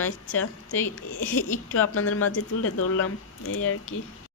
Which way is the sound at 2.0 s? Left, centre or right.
Left.